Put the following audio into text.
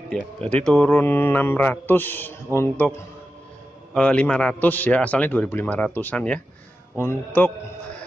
Ya. Jadi turun 600 untuk 500 ya, asalnya 2500-an ya. Untuk